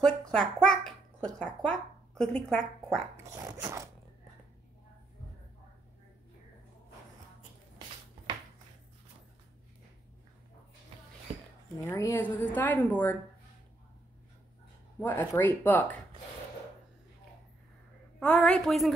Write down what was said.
Click, clack, quack, click, clack, quack, clickety, clack, quack. And there he is with his diving board. What a great book. All right, boys and